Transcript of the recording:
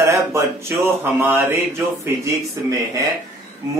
बच्चों हमारे जो फिजिक्स में है।